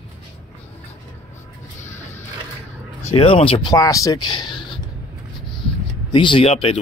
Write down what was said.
So the other ones are plastic. These are the updated